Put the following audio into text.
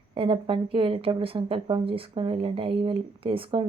ఏదైనా పనికి వెళ్ళేటప్పుడు సంకల్పం చేసుకొని వెళ్ళండి. అవి చేసుకొని.